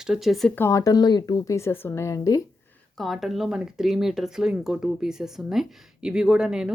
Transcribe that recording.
Next వచ్చేసి కాటన్లో ఈ 2 పీసెస్ ఉన్నాయండి. కాటన్లో మనకి 3 మీటర్స్లో ఇంకో 2 పీసెస్ ఉన్నాయి. ఇవి కూడా నేను